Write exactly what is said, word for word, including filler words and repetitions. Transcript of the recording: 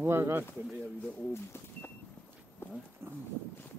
Schon eher wieder oben. Ja.